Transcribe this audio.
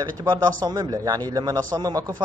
باعتبار دا أصمم له، يعني لما أصمم اكو.